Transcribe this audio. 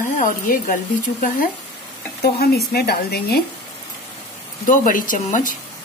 है और ये गल भी चुका है। तो हम इसमें डाल देंगे 2 बड़ी चम्मच।